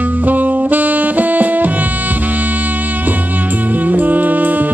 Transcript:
(no speech)